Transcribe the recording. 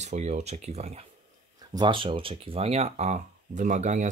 Swoje oczekiwania. Wasze oczekiwania, a wymagania.